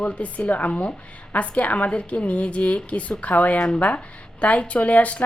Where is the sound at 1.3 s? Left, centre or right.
Left.